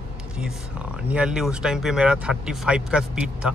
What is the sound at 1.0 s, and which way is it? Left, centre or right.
Speech, centre.